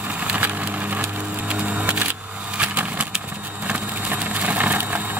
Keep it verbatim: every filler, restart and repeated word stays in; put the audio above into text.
(no speech)